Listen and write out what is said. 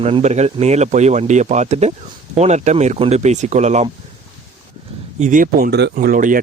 நண்பர்கள் நேரில் போய் வண்டியை பார்த்துட்டு ஓனர்கிட்ட மேற்கொண்டு பேசிக்கொள்ளலாம். இதே போன்று உங்களுடைய